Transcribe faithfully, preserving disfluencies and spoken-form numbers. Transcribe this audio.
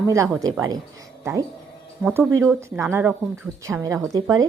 ঝামেলা হতে পারে। তাই মতবিরোধ, নানা রকম ঝুট ঝামেলা হতে পারে।